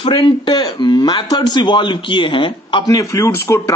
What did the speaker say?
Different methods evolve किए हैं अपने फ्लूइड्स को।